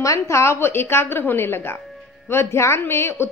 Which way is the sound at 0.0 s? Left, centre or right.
Left.